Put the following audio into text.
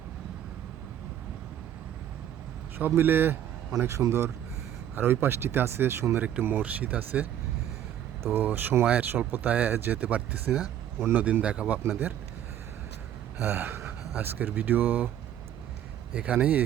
সব মিলে অনেক সুন্দর। আর ওই পাশটিতে আছে সুন্দর একটি মসজিদ আছে। তো সময়ের স্বল্পতায় যেতে পারতেছি না, অন্যদিন দেখাবো আপনাদের। আজকের ভিডিও এখানেই।